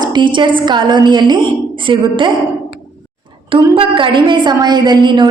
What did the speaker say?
Teachers ಕಾಲೋನಿಯಲ್ಲಿ ಸಿಗುತ್ತೆ. ತುಂಬ ಕಡಿಮೆ ಸಮಯದಲ್ಲಿ ನೋಡಿ.